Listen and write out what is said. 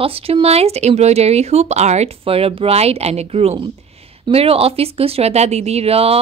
Customized embroidery hoop art for a bride and a groom. मेरो अफिसको श्रद्धा दिदी र।